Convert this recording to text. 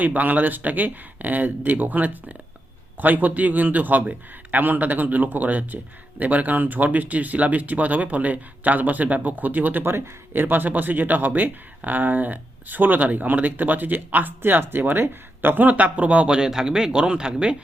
ওই বাংলাদেশটাকে দেবে, ওখানে ক্ষয়ক্ষতিও কিন্তু হবে, এমনটা দেখুন লক্ষ্য করা যাচ্ছে এবারে। কারণ ঝড় বৃষ্টি, শিলাবৃষ্টিপাত হবে, ফলে চাষবাসের ব্যাপক ক্ষতি হতে পারে। এর পাশাপাশি যেটা হবে 16 তারিখ আমরা দেখতে পাচ্ছি যে আস্তে আস্তে এবারে তখনও তাপপ্রবাহ বজায় থাকবে, গরম থাকবে।